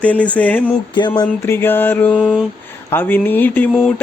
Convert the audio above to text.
తెలిసే ముఖ్యమంత్రి గారు. అవినీతి మూట.